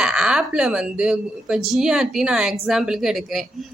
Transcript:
ஆப்பில் வந்து இப்போ ஜிஆர்டி நான் எக்ஸாம்பிளுக்கு எடுக்கிறேன்.